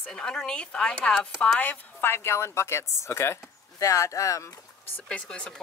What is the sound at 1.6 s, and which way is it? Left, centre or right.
Speech, left.